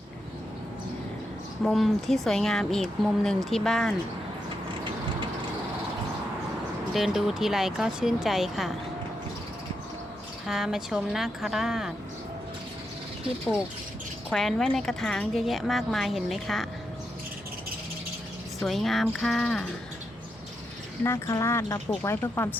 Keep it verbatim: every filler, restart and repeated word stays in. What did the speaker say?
มุมที่สวยงามอีกมุมหนึ่งที่บ้าน เดินดูทีไรก็ชื่นใจค่ะ พามาชมนาคราช ที่ปลูกแขวนไว้ในกระถางเยอะแยะมากมายเห็นไหมคะ สวยงามค่ะ นาคราชเราปลูกไว้เพื่อความ